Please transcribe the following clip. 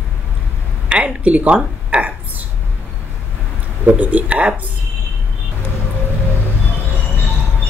and click on apps. Go to the apps.